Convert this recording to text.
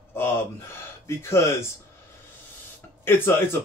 Because it's a